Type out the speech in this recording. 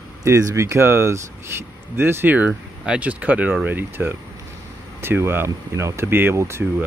Is because this here, I just cut it already to you know, to be able to